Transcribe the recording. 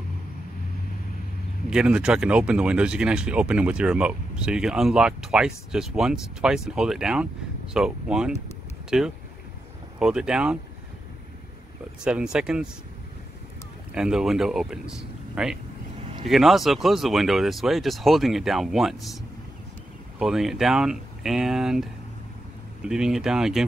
Get in the truck and open the windows. You can actually open them with your remote. So you can unlock twice, just once, twice, and hold it down. So 1, 2, hold it down, about 7 seconds, and the window opens, right? You can also close the window this way, just holding it down once. Holding it down and leaving it down again.